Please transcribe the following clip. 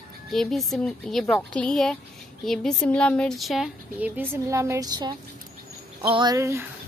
ये ब्रोकली है, ये भी शिमला मिर्च है, ये भी शिमला मिर्च है। और।